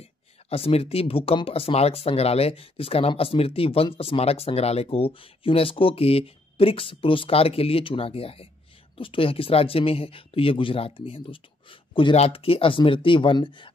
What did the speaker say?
स्मृति भूकंप स्मारक संग्रहालय, जिसका नाम स्मृति वन स्मारक संग्रहालय को यूनेस्को के प्रिक्स पुरस्कार के लिए चुना गया है। दोस्तों यह किस राज्य में है? तो यह गुजरात में है दोस्तों। गुजरात के स्मृति वन।